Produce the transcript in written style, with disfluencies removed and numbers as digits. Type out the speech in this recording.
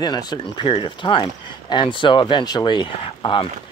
a certain period of time. And so eventually,